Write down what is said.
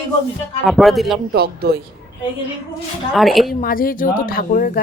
তারপরে দিলাম টক দই। আর এই মাঝেই যেহেতু ঠাকুরের।